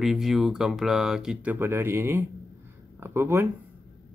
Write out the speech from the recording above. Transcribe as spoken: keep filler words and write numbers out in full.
Review Gunpla kita pada hari ini. Apa pun.